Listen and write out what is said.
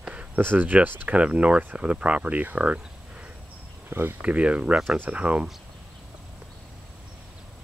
This is just kind of north of the property, or I'll give you a reference at home.